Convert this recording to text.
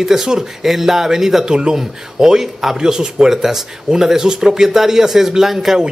Sur, en la avenida Tulum. Hoy abrió sus puertas. Una de sus propietarias es Blanca.